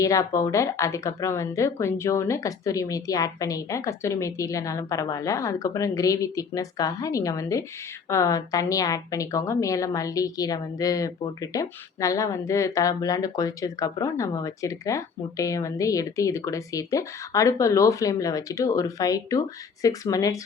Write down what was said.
Jeera powder, அதுக்கப்புறம் வந்து கொஞ்சோண்டு கஸ்தூரி மேத்தி ஆட் பண்ணிக்கிட்டேன். கஸ்தூரி மேத்தி இல்லைனாலும் பரவாயில்ல. அதுக்கப்புறம் கிரேவி திக்னஸ்க்காக நீங்கள் வந்து தண்ணி ஆட் பண்ணிக்கோங்க. மேலே மல்லி கீரை வந்து போட்டுட்டு நல்லா வந்து தலபுலாண்டு கொதிச்சதுக்கப்புறம் நம்ம வச்சுருக்கிற முட்டையை வந்து எடுத்து இது கூட சேர்த்து அடுப்பை லோ ஃப்ளேமில் வச்சுட்டு ஒரு 5 to 6 minutes.